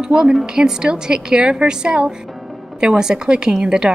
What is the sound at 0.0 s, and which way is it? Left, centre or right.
A woman's voice, centre.